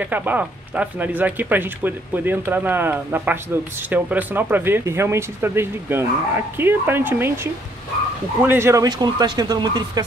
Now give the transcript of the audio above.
Acabar, tá? Finalizar aqui pra gente poder entrar na parte do sistema operacional pra ver se realmente ele tá desligando. Aqui, aparentemente, o cooler geralmente quando tá esquentando muito ele fica